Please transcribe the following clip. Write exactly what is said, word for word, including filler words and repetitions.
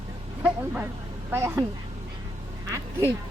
ไปไปอัน อัดกี่